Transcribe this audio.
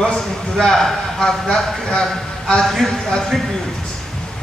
Into that have that attributes.